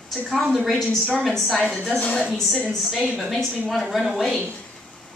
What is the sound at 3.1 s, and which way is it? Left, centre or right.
A woman's voice, centre.